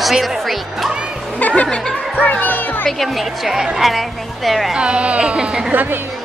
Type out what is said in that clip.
She's a freak. The freak of nature, and I think they're right. Oh.